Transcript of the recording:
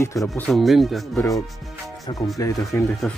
Listo, lo puso en venta, pero está completo, gente, está.